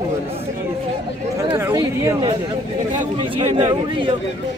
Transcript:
شحال باعوا ليا؟